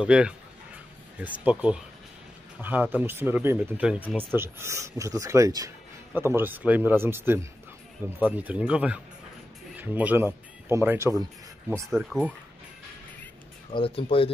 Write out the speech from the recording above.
Wie, jest spoko. Aha, tam już w sumie robimy ten trening w Monsterze. Muszę to skleić. No to może skleimy razem z tym. 2 dni treningowe. Może na pomarańczowym Monsterku. Ale tym pojedynczym.